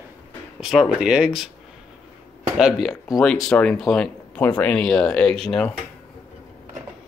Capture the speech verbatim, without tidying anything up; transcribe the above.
We'll start with the eggs. That'd be a great starting point, point for any uh, eggs, you know.